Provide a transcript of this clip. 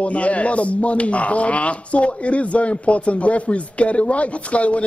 Now, a lot of money involved. So it is very important referees get it right. Particularly when